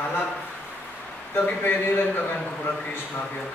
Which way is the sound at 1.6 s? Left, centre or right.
Left.